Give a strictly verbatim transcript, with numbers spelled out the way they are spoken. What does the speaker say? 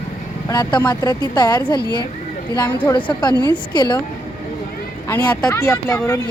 पण आता मात्र ती तयार झाली आहे. तिला आम्ही थोडंसं कन्व्हिन्स केलं आणि आता ती आपल्याबरोबर.